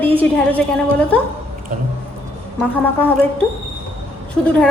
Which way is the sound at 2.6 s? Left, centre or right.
Centre.